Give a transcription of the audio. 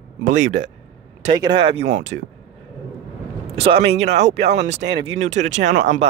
Believe that. Take it however you want to. So, I mean, you know, I hope y'all understand. If you're new to the channel, I'm